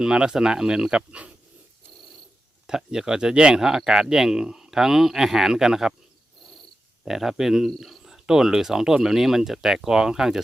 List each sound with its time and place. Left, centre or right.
0.0 s speech: centre
2.6 s speech: centre
7.0 s speech: centre